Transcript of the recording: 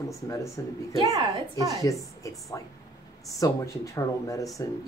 Medicine because yeah, it's fun. It's like so much internal medicine.